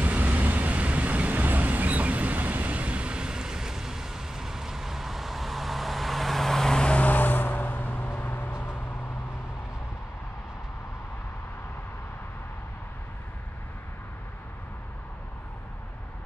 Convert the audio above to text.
(no speech)